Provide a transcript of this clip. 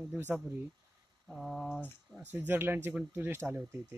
दिवसापूर्वी स्वित्झर्लंडचे कोण टुरिस्ट आले होते इथे.